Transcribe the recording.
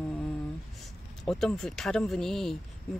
어떤 다른 분이.